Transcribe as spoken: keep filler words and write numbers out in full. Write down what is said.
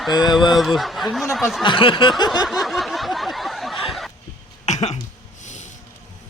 Huwag mo na pansin.